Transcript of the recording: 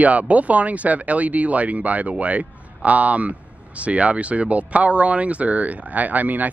Both awnings have LED lighting, by the way. See, obviously they're both power awnings. I mean, I